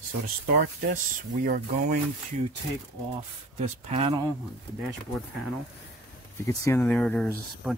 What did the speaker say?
So to start this, we are going to take off this panel, the dashboard panel. If you can see under there, there's a bunch